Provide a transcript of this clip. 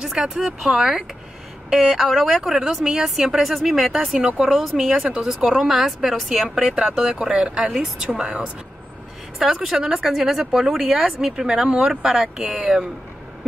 Just got to the park. Ahora voy a correr 2 millas, siempre esa es mi meta. Si no corro 2 millas, entonces corro más, pero siempre trato de correr at least 2 miles. Estaba escuchando unas canciones de Polo Urías, Mi primer amor, para que